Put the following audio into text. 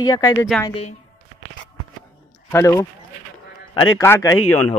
भैया कह दे जाए दे। हेलो, अरे का कही जौन हो।